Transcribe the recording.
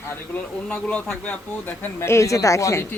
আর এগুলোর ওড়নাগুলো থাকবে আপু, দেখেন। এই যে দেখেন।